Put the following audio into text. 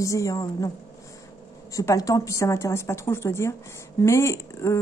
Hein, non. J'ai pas le temps, puis ça m'intéresse pas trop, je dois dire. Mais